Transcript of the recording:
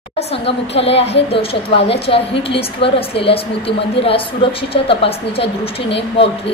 संघ मुख्यालय आहे. दहशतवाद्याच्या हिट लिस्टवर असलेल्या स्मृती मंदिरात सुरक्षेच्या तपासणीच्या दृष्टीने मॉकड्रिल.